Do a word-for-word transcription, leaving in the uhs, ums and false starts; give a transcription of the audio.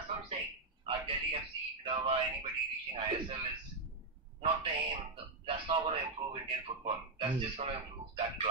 That's what I'm saying. Uh, Delhi F C, Minerva, anybody reaching I S L is not the aim. That's not going to improve Indian football. That's Mm. just going to improve that club.